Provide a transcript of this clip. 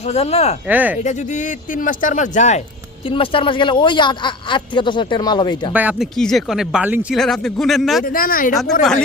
10,000 না, হ্যাঁ। এটা যদি 3 মাস 4 মাস যায়, 3 মাস 4 মাস গেলে ওই 8 থেকে 10 হাজার টাকার মাল হবে এটা। ভাই আপনি কি যে কোনে বার্লিং চিলার আপনি গুনেন না? না না, এটা পরে। আপনি বার্লিং।